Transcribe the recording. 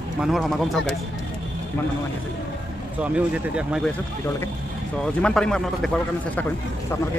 মানুহৰ সমাগম চাওক গাইজ, কিমান মানুহ আহি আছে। চ' আমিও যিহেতু এতিয়া সোমাই গৈ আছোঁ ভিতৰলৈকে। চ' যিমান পাৰিম মই আপোনালোকক দেখুৱাবৰ কাৰণে চেষ্টা কৰিম। চ' আপোনালোকে।